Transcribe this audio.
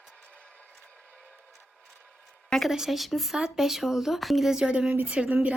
Arkadaşlar, şimdi saat 5 oldu. İngilizce ödevimi bitirdim. Biraz.